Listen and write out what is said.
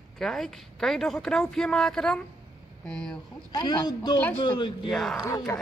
Kijk, kan je nog een knoopje maken dan? Heel goed. Bijna. Heel dop wil ik. Ja, kijk.